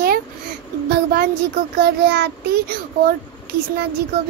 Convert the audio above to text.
भगवान जी को कर रहे आरती और कृष्णा जी को।